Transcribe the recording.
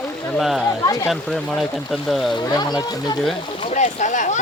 ಎಲ್ಲ chicken fry ಮಾಡೋಕ್ಕಂತಂದು video ಮಾಡಕ್ಕೆ ಬಂದಿದ್ದೀವಿ.